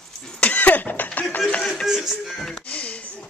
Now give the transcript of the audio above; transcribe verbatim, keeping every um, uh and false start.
My sister.